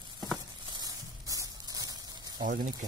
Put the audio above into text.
Organic.